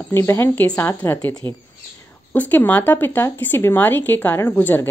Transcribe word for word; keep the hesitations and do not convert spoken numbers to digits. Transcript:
अपनी बहन के साथ रहते थे। उसके माता पिता किसी बीमारी के कारण गुजर गए।